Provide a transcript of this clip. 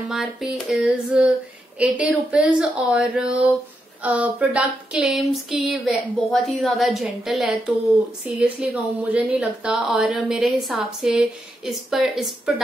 MRP is 80 rupees और product claims की ये बहुत ही ज़्यादा जेंटल है, तो सीरियसली कहूँ मुझे नहीं लगता। और मेरे हिसाब से इस प्रोडक्ट।